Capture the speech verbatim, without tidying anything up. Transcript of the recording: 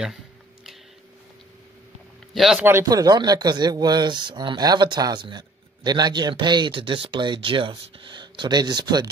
Yeah, that's why they put it on there, because it was um, advertisement. They're not getting paid to display Jif. So they just put